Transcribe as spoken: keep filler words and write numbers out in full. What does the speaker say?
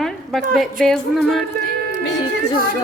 Bak be- beyazın ama şey kırıldı.